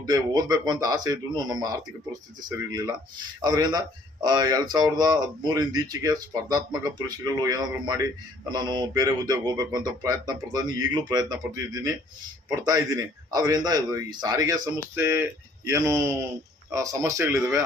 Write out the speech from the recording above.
ಓದಬೇಕು ಅಂತ ಆಸೆ ಇದ್ರೂ ನಮ್ಮ ಆರ್ಥಿಕ ಪರಿಸ್ಥಿತಿ ಸರಿ ಇರಲಿಲ್ಲ. ಆದ್ದರಿಂದ 2013ರಿಂದ ಈಚೆಗೆ ಸ್ಪರ್ಧಾತ್ಮಕ ಪರೀಕ್ಷೆಗಳು ಏನಾದರೂ ಮಾಡಿ ನಾನು ಬೇರೆ ಹುದ್ದೆಗೆ ಹೋಗ್ಬೇಕು ಅಂತ ಪ್ರಯತ್ನ ಪಡ್ತಾಯಿದ್ದೀನಿ. ಈಗಲೂ ಪ್ರಯತ್ನ ಪಡ್ತಾ ಇದ್ದೀನಿ. ಆದ್ದರಿಂದ ಇದು ಈ ಸಾರಿಗೆ ಸಂಸ್ಥೆ ಏನು ಸಮಸ್ಯೆಗಳಿದ್ದಾವೆ.